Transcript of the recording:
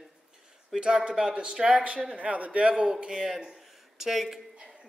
We talked about distraction and how the devil can take